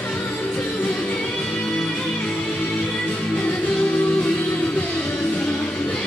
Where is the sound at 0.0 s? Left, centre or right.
Centre.